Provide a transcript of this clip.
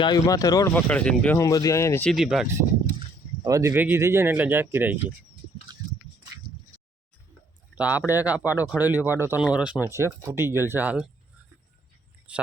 ગાયું માથે રોડ પકડશે ને ભેહું બધી અહીંયાથી સીધી ભાગશે. બધી ભેગી થઈ જાય ને એટલે જાગતી રહી ગઈ. તો આપણે એક આ પાડો ખડેલીયો પાડો 3 વર્ષનો છે, ફૂટી ગયેલ છે હાલ.